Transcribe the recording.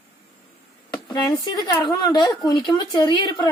Friends, ഇത് കറങ്ങുന്നുണ്ട്. കുനിക്കുമ്പോ ചെറിയൊരു